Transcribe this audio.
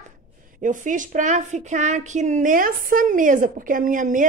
Eu fiz pra ficar aqui nessa mesa, porque a minha mesa